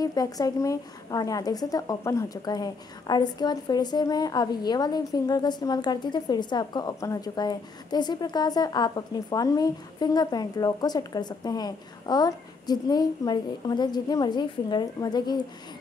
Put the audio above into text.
Back side में, और यहाँ देख सकते हो ओपन हो चुका है। और इसके बाद फिर से मैं अब ये वाले फिंगर का इस्तेमाल करती हूँ तो फिर से आपका ओपन हो चुका है। तो इसी प्रकार से आप अपने फ़ोन में फिंगरप्रिंट लॉक को सेट कर सकते हैं और जितनी मर्जी फिंगर मतलब कि।